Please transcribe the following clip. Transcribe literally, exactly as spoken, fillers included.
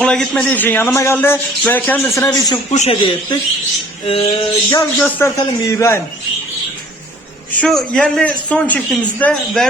Okula gitmediği için yanıma geldi ve kendisine bir çift kuş hediye ettik. Ee, gel göstertelim bir İbrahim. Şu yerli son çiftimizde.